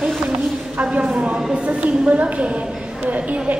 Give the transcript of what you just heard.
E quindi abbiamo questo simbolo che il